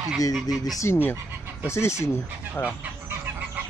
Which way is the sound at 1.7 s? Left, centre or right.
Left.